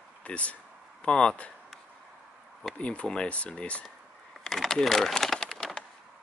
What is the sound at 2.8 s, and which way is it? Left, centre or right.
Speech, left.